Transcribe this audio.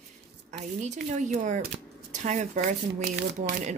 You need to know your time of birth and where you were born in